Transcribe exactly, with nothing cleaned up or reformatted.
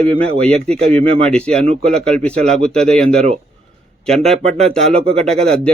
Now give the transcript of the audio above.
ವಿಮೆ, ವೈಯಕ್ತಿಕ ವಿಮೆ ಮಾಡಿಸಿ ಅನುಕೂಲ ಕಲ್ಪಿಸಲಾಗುತ್ತದೆ ಎಂದರು. ಚನ್ನರಾಯಪಟ್ಟಣ ತಾಲೂಕು ಘಟಕದ ಅಧ್ಯಕ್ಷ.